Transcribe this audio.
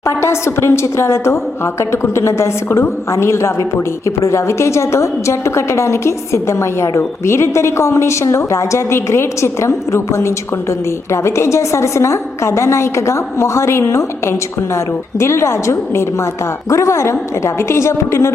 Pataas, supreme చిత్రాలతో ఆకట్టుకుంటున్న దర్శకుడు అనిల్ రావిపూడి ఇప్పుడు రవితేజతో జట్టు కట్టడానికి సిద్ధమయ్యాడు. వీరిద్దరి కాంబినేషన్ లో రాజా the great చిత్రం రూపొందించుకుంటుంది. రవితేజ సరసన కథానాయికగా మెహరీన్ ను ఎంచుకున్నారు. దిల్ రాజు నిర్మాత. గురువారం రవితేజ పుట్టిన